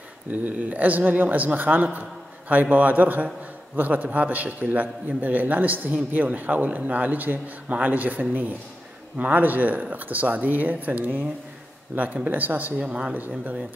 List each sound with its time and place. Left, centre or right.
0.3 s a man's voice: right
12.8 s speech: centre
13.1 s speech: right